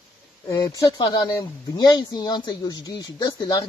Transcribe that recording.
Przetwarzanym w nieistniejącej już dziś destylarni.